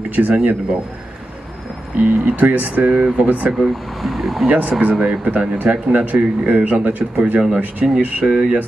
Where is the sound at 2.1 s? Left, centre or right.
Right.